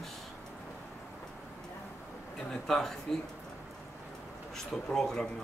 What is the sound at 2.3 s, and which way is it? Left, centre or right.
Speech, centre.